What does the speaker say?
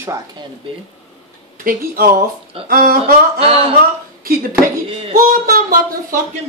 Try can of beer. Pinky off. Keep the pinky. Yeah. Boy, my motherfucking.